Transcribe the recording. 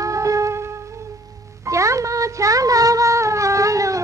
ကျမ်းမာချမ်းသာပါလို့။